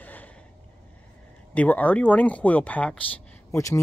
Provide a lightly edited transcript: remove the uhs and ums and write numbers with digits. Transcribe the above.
They were already running coil packs, which means